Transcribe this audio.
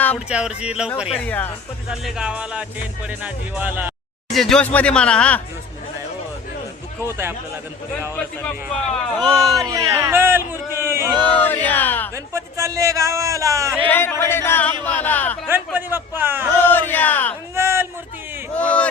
पुढच्या वर्षी लवकर या. गणपती चालले गावाला, चेन पडे ना जीवाला. जोश मध्ये म्हणा हा. दिवस म्हणजे नाही हो, दुःख होत आहे आपल्याला, गणपती गावाला चालले. मंगल मूर्ती. मोरया. गणपती चालले गावाला, चैन पडेना जीवाला. गणपती बाप्पा मोरया. मंगल मूर्ती.